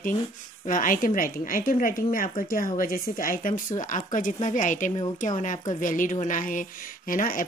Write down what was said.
Item writing. Item writing में आपका क्या होगा, जैसे कि आइटम्स, आपका जितना भी आइटम है वो क्या होना है, आपका वैलिड होना है, है ना।